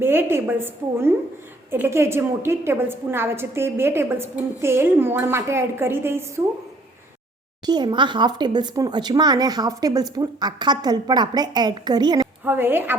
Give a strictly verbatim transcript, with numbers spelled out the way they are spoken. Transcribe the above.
બે table spoon, એટલે કે જે મોટી ટેબલ સ્પૂન આવે છે તે બે ટેબલ સ્પૂન તેલ મોણ માટે એડ કરી દઈશું. પછી એમાં half table spoon અજમા અને half table spoon આખા તલ પણ આપણે એડ કરી અને હવે આ.